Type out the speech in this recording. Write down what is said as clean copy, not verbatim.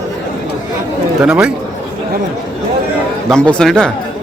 তাই না ভাই? দাম বলছেন এটা?